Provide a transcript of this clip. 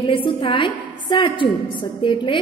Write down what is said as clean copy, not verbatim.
એટલે શું થાય? સાચું. સત્ય એટલે.